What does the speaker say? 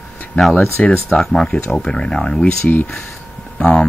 Now let's say the stock market's open right now and we see